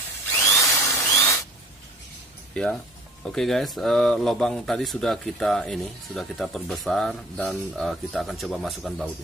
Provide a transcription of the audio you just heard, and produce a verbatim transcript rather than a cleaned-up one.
Ya, oke guys, uh, lubang tadi sudah kita ini sudah kita perbesar dan uh, kita akan coba masukkan bautnya.